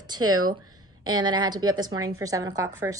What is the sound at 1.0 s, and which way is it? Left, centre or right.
A woman's voice, centre.